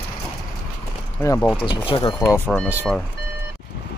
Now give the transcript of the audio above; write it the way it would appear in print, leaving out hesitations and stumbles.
Let me unbolt this. We'll check our coil for a misfire.